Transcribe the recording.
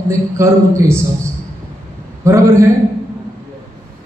अपने कर्म के हिसाब से, बराबर है।